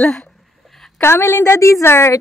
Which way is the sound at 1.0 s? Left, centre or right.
Left.